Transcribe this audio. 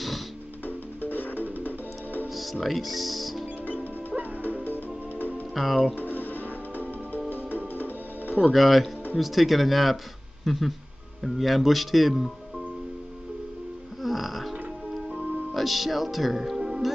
Slice. Ow. Poor guy. He was taking a nap. And we ambushed him. Ah. A shelter.